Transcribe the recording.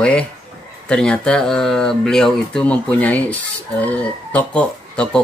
Ternyata beliau itu mempunyai toko.